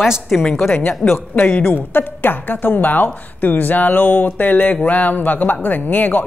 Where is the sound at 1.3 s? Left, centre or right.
Left.